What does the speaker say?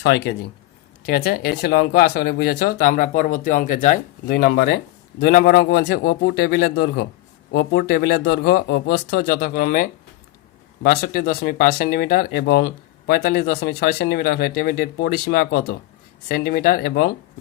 6 KG. ঠিক আছে, এই ছিল অঙ্ক, আশা করি বুঝেছো। তো আমরা পরবর্তী অঙ্কে যাই 2 নম্বরে। 2 নম্বর অঙ্ক বলছে অপুর টেবিলের দৈর্ঘ্য ও প্রস্থ যথাক্রমে 62.5 সেন্টিমিটার এবং 45.6 সেন্টিমিটার হলে টেবিলটির পরিসীমা কত সেন্টিমিটার এবং